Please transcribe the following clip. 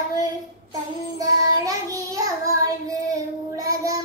தந்த அழகிய வாழ்வு உலகம்.